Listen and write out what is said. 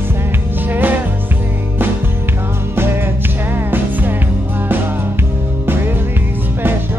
And jealousy, compare chance and what are really special.